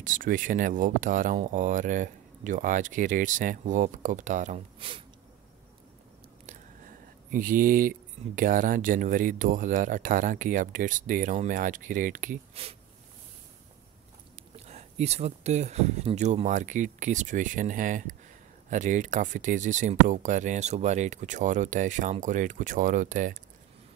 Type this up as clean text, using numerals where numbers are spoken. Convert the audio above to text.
Situation है वो बता रहा हूँ और जो आज के रेट्स हैं वो आपको बता रहा हूँ। ये 11 जनवरी 2018 की अपडेट्स दे रहा हूँ मैं आज की रेट की। इस वक्त जो मार्केट की सिचुएशन है, रेट काफ़ी तेज़ी से इम्प्रूव कर रहे हैं। सुबह रेट कुछ और होता है, शाम को रेट कुछ और होता है।